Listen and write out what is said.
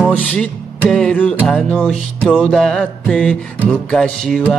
知ってるあの人だって昔は。